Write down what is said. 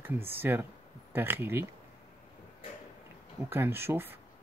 الزر الداخلي وكنشوف.